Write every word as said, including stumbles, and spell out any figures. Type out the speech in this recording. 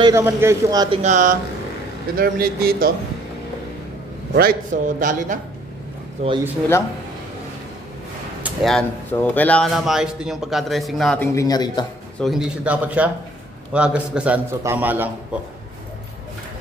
Okay naman guys yung ating uh, terminate dito. Alright, so dali na. So ayusin nyo lang. Ayan. So kailangan na maayos din yung pagka-dressing ng ating linya rito. So hindi siya dapat siya magasgasan. So tama lang po.